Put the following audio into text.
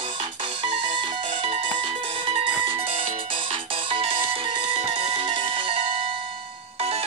(no speech)